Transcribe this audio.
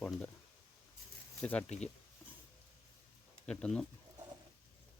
ഉണ്ട്. ഇച്ചിരി കട്ടിക്ക് കെട്ടുന്നു.